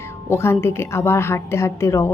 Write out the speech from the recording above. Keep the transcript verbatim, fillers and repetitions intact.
ওখান থেকে আবার হাঁটতে হাঁটতে।